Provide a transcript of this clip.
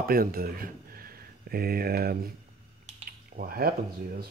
Into. And what happens is,